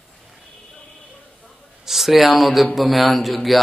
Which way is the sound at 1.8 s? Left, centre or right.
Centre.